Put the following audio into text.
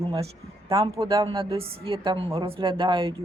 Думаєш, там подав на досьє, там розглядають.